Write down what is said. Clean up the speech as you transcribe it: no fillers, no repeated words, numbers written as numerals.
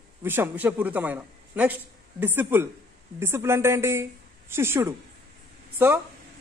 విషం, విషపూరితమైన. Next disciple. Disciple అంటే ఏంటి? శిష్యుడు. సో